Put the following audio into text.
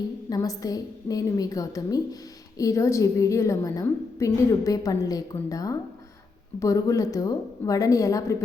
నమస్తే, నేను మీ గౌతమి. ఈరోజు ఈ వీడియోలో మనం పిండి రుబ్బే పని లేకుండా బొరుగులతో వడని ఎలా ప్రిపేర్